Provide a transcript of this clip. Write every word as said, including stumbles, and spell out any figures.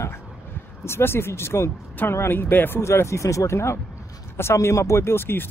Especially if you're just gonna turn around and eat bad foods right after you finish working out. That's how me and my boy Bilski used to.